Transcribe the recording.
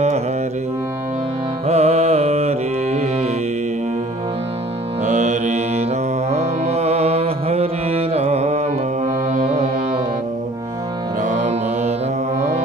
Hare Hare, Hare Rama Hare Rama, Rama Rama.